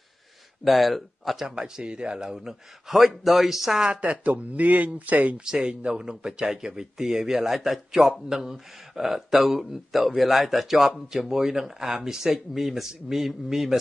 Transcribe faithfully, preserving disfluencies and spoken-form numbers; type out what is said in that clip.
ដែលអត់ចាំបាច់ស៊ីទេឥឡូវនោះហើយដោយសារតែទំនាញផ្សេងផ្សេងនៅក្នុងបច្ចេកវិទ្យាវាឡើយតែជាប់នឹងទៅទៅវាឡើយតែជាប់ជាមួយនឹងអាមីសិកមីមីមី។